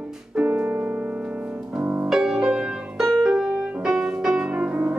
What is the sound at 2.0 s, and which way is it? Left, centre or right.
Music, centre.